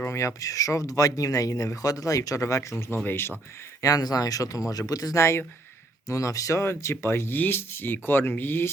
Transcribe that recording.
Я прийшов, 2 дні в неї не виходила і вчора вечором знову вийшла. Я не знаю, що то може бути з нею. Ну, на все, типа, їсть і корм їсть.